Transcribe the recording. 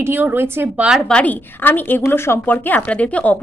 Video রয়েছে, বারবারই আমি এগুলো সম্পর্কে আপনাদেরকে।